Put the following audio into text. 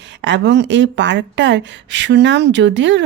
এবং এই পার্কটার সুনাম যদিও।